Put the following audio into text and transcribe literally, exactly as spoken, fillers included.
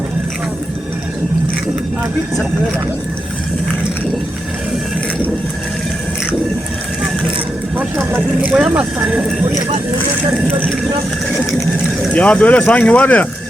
Ha, bitsin böyle. Maşallah gününü koyamazsan. Oraya bak, oraya. Ya böyle sanki var ya.